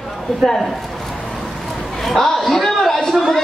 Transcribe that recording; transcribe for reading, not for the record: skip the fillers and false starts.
일단 아, 이름을 아시는 분은.